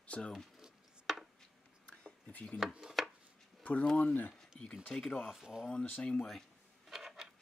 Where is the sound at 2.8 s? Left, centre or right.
Centre.